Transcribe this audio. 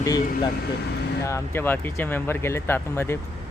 लागते. आमचे बाकीचे मेंबर गेले आतमध्ये.